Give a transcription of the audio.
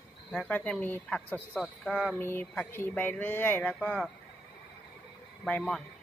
แล้วก็จะมีผักสดๆ ก็มีผักชีใบเลื่อย แล้วก็ ใบหม่อน